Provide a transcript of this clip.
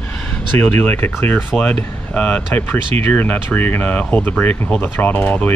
So you'll do like a clear flood type procedure, and that's where you're gonna hold the brake and hold the throttle all the way.